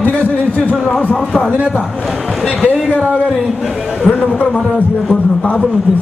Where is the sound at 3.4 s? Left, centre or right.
Centre.